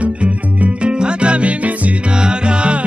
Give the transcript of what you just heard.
Hata mimi sina raha.